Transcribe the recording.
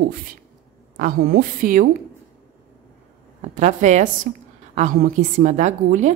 Puff. Arrumo o fio, atravesso, arrumo aqui em cima da agulha.